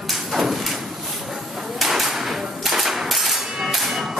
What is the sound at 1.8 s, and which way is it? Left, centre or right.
Music, centre.